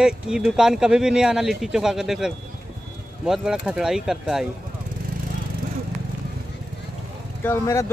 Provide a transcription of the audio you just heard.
ये दुकान कभी भी नहीं आना लिट्टी चोखा का, देख सकते बहुत बड़ा खचड़ाई करता है। कल मेरा।